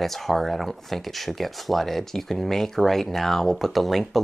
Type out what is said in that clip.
It's hard. I don't think it should get flooded. You can make right now. We'll put the link below.